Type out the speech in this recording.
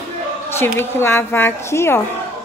Tive que lavar aqui, ó.